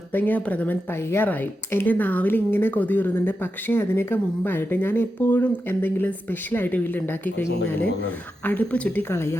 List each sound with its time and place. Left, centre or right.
0.1 s speech: left
9.0 s speech: left